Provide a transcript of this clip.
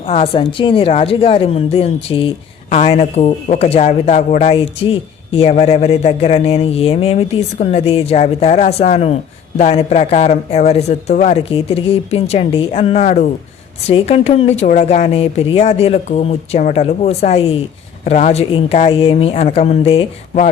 ఆ సంచిని రాజుగారి ముందు ఉంచి ఆయనకు ఒక జాబితా కూడా ఇచ్చి, ఎవరెవరి దగ్గర నేను ఏమేమి తీసుకున్నది జాబితా రాశాను, దాని ప్రకారం ఎవరి సొత్తు వారికి తిరిగి ఇప్పించండి అన్నాడు. శ్రీకంఠుణ్ణి చూడగానే ఫిర్యాదీలకు ముచ్చెమటలు పోశాయి. రాజు ఇంకా ఏమీ అనకముందే.